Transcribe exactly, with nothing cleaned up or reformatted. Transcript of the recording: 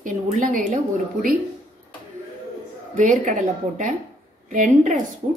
என் உள்ளங்கையில் ஒரு புடி வேர்க்கடலை போட்டேன். ரெண்டரை ஸ்பூன்.